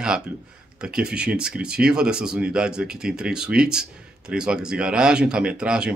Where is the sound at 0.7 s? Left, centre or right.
Centre.